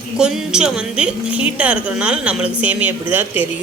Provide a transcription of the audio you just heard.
கொஞ்சம் வந்து ஹீட்டாக இருக்கிறனால நம்மளுக்கு சேமியா இப்படி தான் தெரியும்.